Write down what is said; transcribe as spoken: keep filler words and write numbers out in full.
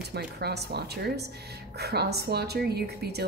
To my cross watchers. Cross watcher, you could be dealing